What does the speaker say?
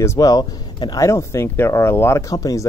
as well. And I don't think there are a lot of companies that